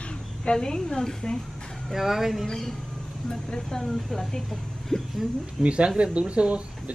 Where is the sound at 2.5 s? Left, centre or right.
Centre.